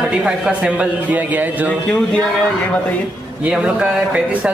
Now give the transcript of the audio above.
35 का सिंबल दिया गया है, जो क्यों दिया गया है ये बताइए। ये हम लोग का 35 साल।